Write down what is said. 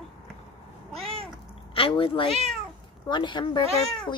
I would like one hamburger, please.